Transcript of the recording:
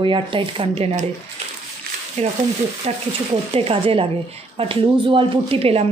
Airtight কন্টেনারে। এরকম টুকটাক কিছু করতে কাজে লাগে। বাট লুজ ওয়াল পুট্টি পেলাম।